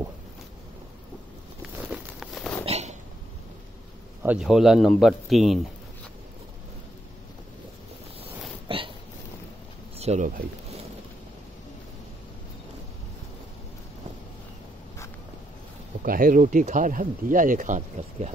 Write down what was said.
और झोला नंबर 3। चलो भाई, तो काहे रोटी खा रहा, दिया एक हाथ कस के।